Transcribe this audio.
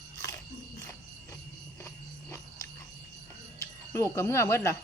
ลูกก็เมื่อเบิดล่ะ